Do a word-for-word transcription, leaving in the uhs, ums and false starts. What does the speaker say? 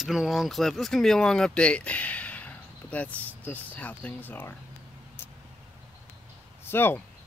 It's been a long clip. This is gonna be a long update, but that's just how things are. So,